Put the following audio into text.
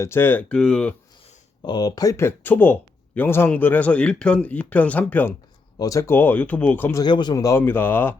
제 파이펫 초보 영상들 해서 1편, 2편, 3편 제 거 유튜브 검색해 보시면 나옵니다.